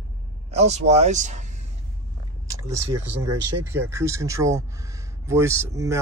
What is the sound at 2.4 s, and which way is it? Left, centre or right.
Speech, centre.